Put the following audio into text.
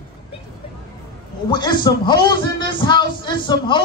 It's some hoes in this house. It's some hoes.